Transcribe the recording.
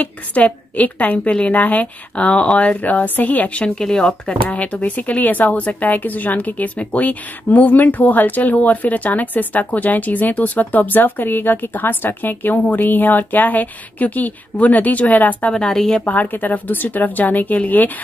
एक स्टेप एक टाइम पे लेना है और सही एक्शन के लिए ऑप्ट करना है। तो बेसिकली ऐसा हो सकता है कि सुशांत के केस में कोई मूवमेंट हो, हलचल हो और फिर अचानक से स्टक हो जाएं चीजें, तो उस वक्त ऑब्जर्व करिएगा कि कहाँ स्टक है, क्यों हो रही है और क्या है, क्योंकि वो नदी जो है रास्ता बना रही है पहाड़ की तरफ दूसरी तरफ जाने के लिए।